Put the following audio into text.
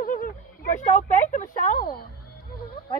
Encostou o peito no chão? Vai.